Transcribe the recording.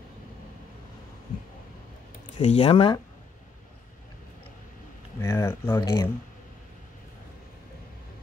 Se llama, voy a login.